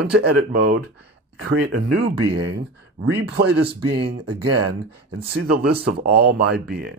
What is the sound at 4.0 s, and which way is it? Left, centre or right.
Speech, right.